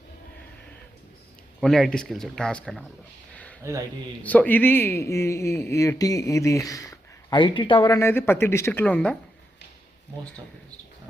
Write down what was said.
Only IT skills task అని. ఇది IT. So ఇది IT tower అనేది ప్రతి డిస్ట్రిక్ట్లో ఉందా? Most of the districts.